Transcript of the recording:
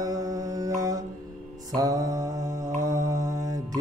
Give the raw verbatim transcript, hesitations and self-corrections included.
Sa.